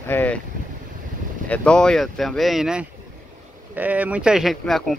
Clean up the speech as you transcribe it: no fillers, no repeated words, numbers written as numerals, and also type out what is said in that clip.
Dóia também, né? É muita gente que me acompanha.